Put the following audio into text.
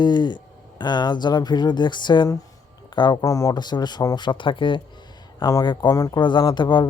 যারা ভিডিও দেখছেন, কারো কোনো মোটরসাইকেলের সমস্যা থাকে আমাকে কমেন্ট করে জানাতে পারবেন।